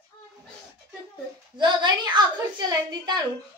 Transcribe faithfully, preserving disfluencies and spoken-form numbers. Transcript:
زیادہ نہیں آخر چلن دی تہانوں۔